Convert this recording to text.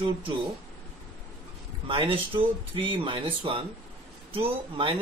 2 2 -2 3 -1 2।